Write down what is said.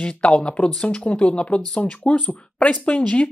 Digital, na produção de conteúdo, na produção de curso, para expandir.